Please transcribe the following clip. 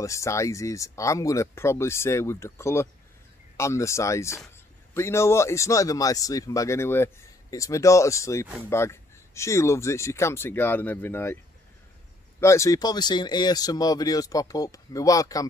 The sizes, I'm going to probably say with the colour and the size. But you know what? It's not even my sleeping bag anyway. It's my daughter's sleeping bag. She loves it. She camps in garden every night. Right, so you've probably seen here some more videos pop up. My wild camp.